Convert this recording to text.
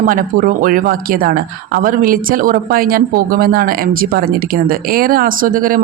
മനഃപൂർവ്വം ഒഴിവാക്കിയതാണ്. അവർ വിളിച്ചാൽ ഉറപ്പായി ഞാൻ പോകുമെന്നാണ് MG പറഞ്ഞിരിക്കുന്നത്. ഏറെ ആസ്വാദ്യകരമായ.